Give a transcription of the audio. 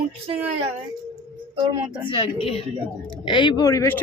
সিং হয়ে যাবে তোর মতন। এই পরিবেশটা।